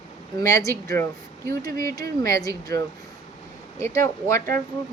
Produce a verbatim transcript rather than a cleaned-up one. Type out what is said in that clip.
Magic drop, cutie বিউটির magic drop. এটা waterproof.